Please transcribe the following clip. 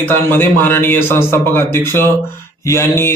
गीतांमध्ये माननीय संस्थापक अध्यक्ष यांनी.